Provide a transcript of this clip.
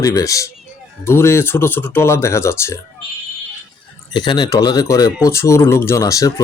পরিবেশ। দূরে ছোট ছোট ট্রলার দেখা যাচ্ছে। এখানে ট্রলারে করে প্রচুর লোকজন আসে।